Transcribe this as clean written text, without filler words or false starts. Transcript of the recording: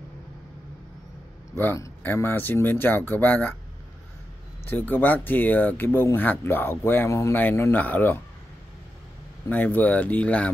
Vâng, em xin mến chào các bác ạ. Thưa các bác thì cái bông hạc đỏ của em hôm nay nó nở rồi. Nay vừa đi làm.